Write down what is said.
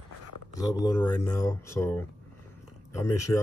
It's uploading right now, so y'all make sure y'all.